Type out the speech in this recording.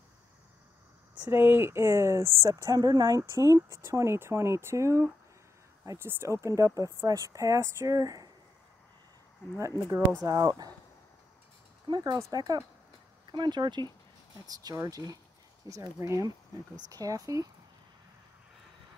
Today is September 19th, 2022. I just opened up a fresh pasture. I'm letting the girls out. Come on, girls, back up. Come on, Georgie. That's Georgie. He's our ram. There goes Kathy.